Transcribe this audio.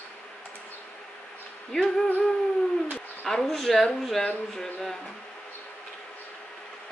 Ю-ху-ху. Оружие, оружие, оружие, да.